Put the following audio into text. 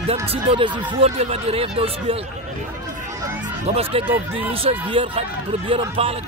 Dink sien tot is die voordeel wat die ref nou speel. Kom ons kyk of die Licious weer gaan probeer om paal.